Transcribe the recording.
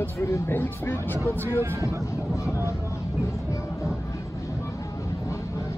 Für den Weltfrieden spaziert.